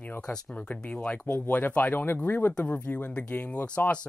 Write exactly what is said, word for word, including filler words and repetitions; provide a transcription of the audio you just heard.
You know, a customer could be like, well, what if I don't agree with the review and the game looks awesome?